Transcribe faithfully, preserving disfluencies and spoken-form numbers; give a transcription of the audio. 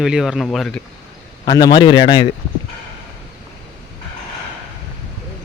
வெளியே வரணும் போல இருக்குது. அந்த மாதிரி ஒரு இடம் இது.